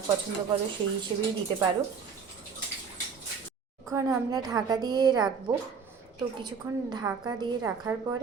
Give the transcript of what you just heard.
পছন্দ করো সেই হিসেবেই দিতে পারো। কিছুক্ষণ আমরা ঢাকা দিয়ে রাখবো। তো কিছুক্ষণ ঢাকা দিয়ে রাখার পরে।